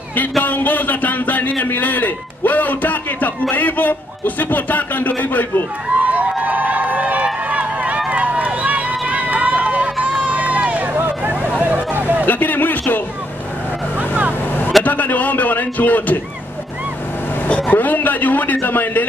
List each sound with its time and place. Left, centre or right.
0.4 s a man's voice: left
5.9 s run: right
11.6 s hubbub: right
12.3 s a sound: left
14.9 s a man's voice: left
17.5 s speech: left
17.7 s a man's voice: left